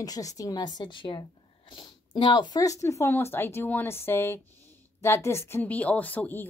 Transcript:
Interesting message here. Now, first and foremost, I do want to say that this can be also ego.